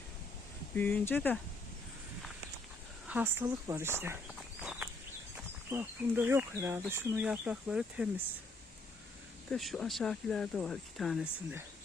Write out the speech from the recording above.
Büyüyünce de hastalık var işte. Bak bunda yok herhalde. Şunun yaprakları temiz. De şu aşağıdakilerde var iki tanesinde.